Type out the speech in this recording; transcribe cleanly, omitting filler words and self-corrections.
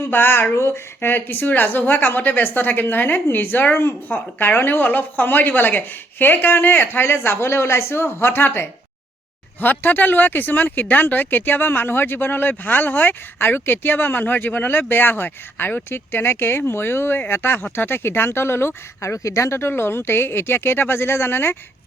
বা আৰু কিছু ৰাজহুৱা কামতে ব্যস্ত থাকিম, নহয়নে? নিজৰ কাৰণেও অলপ সময় দিব লাগে। সেইকাৰণে এঠাইলৈ যাবলৈ ওলাইছোঁ হঠাতে। হঠাতে লোৱা কিছুমান সিদ্ধান্তই কেতিয়াবা মানুহৰ জীৱনলৈ ভাল হয় আৰু কেতিয়াবা মানুহৰ জীৱনলৈ বেয়া হয়। আৰু ঠিক তেনেকৈ ময়ো এটা হঠাতে সিদ্ধান্ত ল'লোঁ আৰু সিদ্ধান্তটো লওঁতেই এতিয়া কেইটা বাজিলে জানেনে?